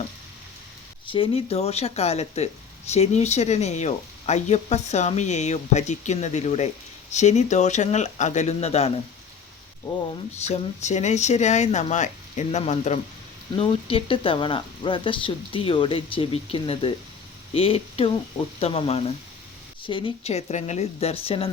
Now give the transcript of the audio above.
ശനിദോഷകാലത്ത് ശനീശ്വരനെയോ അയ്യപ്പസ്വാമിയെയോ ഭജിക്കുന്നതിലൂടെ ശനിദോഷങ്ങൾ അകലുന്നതാണ്. ഓം ശം ശനൈശ്വരായ നമ എന്ന മന്ത്രം 108 തവണ വ്രതശുദ്ധിയോടെ ജപിക്കുന്നത് ഏറ്റവും ഉത്തമമാണ്. ശനിക്ഷേത്രങ്ങളിൽ ദർശനം.